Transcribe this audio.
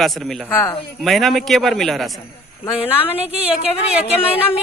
Ration मिला? हाँ। महीना में के बार मिला राशन? महीना में नहीं कि एक बार, एक महीना।